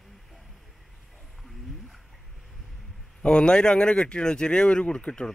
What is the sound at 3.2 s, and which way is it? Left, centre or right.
Speech, centre.